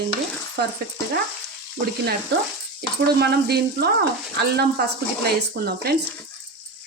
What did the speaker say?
పర్ఫెక్ట్గా ఉడికినట్టు. ఇప్పుడు మనం దీంట్లో అల్లం, పసుపు గిట్లా వేసుకుందాం ఫ్రెండ్స్.